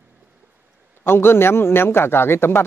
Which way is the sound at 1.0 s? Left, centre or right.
Left.